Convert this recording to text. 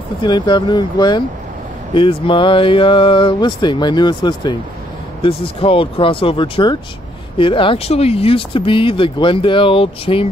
59th Avenue in Glen is my listing, my newest listing. This is called Crossover Church. It actually used to be the Glendale